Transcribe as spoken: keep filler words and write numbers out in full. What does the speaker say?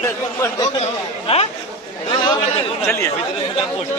चलिए।